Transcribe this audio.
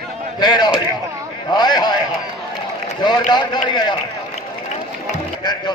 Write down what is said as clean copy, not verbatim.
فیر آؤ جی۔ ہائے ہائے ہائے، زوردار تاڑیاں یار۔